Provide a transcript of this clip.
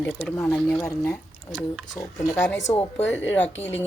ഒക്കെ ഒരു മണഞ്ഞ വരണ ഒരു സോപ്പിന്റെ. കാരണം ഈ സോപ്പ് ആക്കിയില്ലെങ്കിൽ.